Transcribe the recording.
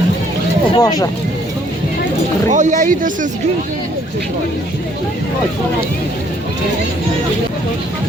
O Boże. O, ja idę se z.